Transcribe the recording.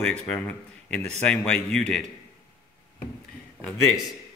The experiment in the same way you did. Now this